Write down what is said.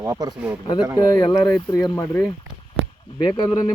ವಾಪರ್ಸ್ಬೋದು. ಅದಕ್ಕೆ ಎಲ್ಲ ರೈತರು ಏನು ಮಾಡ್ರಿ, ಬೇಕಂದ್ರೆ.